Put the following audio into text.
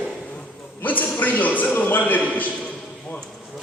Ми це прийняли, це нормальне рішення.